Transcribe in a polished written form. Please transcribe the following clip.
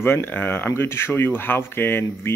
Everyone, I'm going to show you how can we